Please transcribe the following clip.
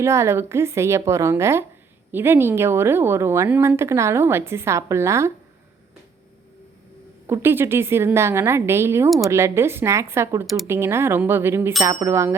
Kilo அளவுக்கு செய்ய போகிறோங்க. இதை நீங்கள் ஒரு 1 மந்த்துக்குனாலும் வச்சு சாப்பிட்லாம். குட்டி சுட்டிஸ் இருந்தாங்கன்னா டெய்லியும் ஒரு லட்டு ஸ்நாக்ஸாக கொடுத்து விட்டிங்கன்னா ரொம்ப விரும்பி சாப்பிடுவாங்க.